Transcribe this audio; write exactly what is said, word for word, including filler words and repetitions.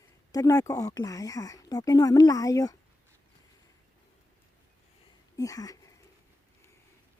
จักหน่อยก็ออกหลายค่ะ ดอกน้อยๆมันหลายอยู่ นี่ค่ะ